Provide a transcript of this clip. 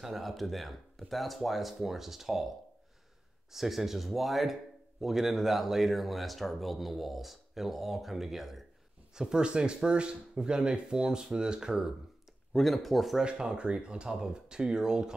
Kind of up to them, but that's why it's 4 inches tall. 6 inches wide, we'll get into that later when I start building the walls. It'll all come together. So first things first, we've got to make forms for this curb. We're going to pour fresh concrete on top of 2-year-old